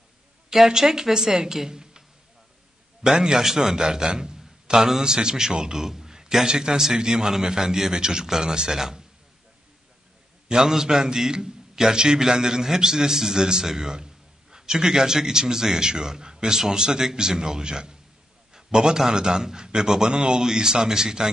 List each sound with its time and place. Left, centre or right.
0.7 s a woman's voice: centre
4.1 s a sound: right
5.0 s a man's voice: right
5.8 s a man's voice: centre
10.5 s a man's voice: centre